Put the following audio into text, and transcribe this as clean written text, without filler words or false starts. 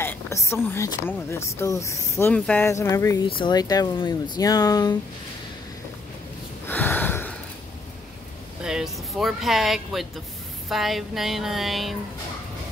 So much more. There's still Slim Fast. I remember you used to like that when we was young. There's the 4-pack with the $5.99.